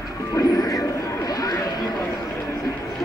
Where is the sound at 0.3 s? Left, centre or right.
Left.